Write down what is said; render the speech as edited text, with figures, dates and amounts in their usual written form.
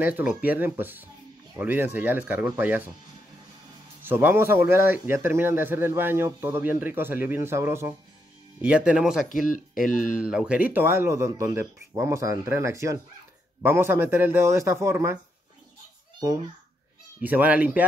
Esto lo pierden, pues olvídense, ya les cargó el payaso. So, vamos a volver a... Ya terminan de hacer del baño, todo bien rico, salió bien sabroso. Y ya tenemos aquí el agujerito, ¿va? Donde pues, vamos a entrar en acción. Vamos a meter el dedo de esta forma. Pum. Y se van a limpiar.